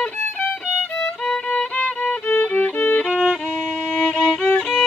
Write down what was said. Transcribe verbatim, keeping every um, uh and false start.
(no speech)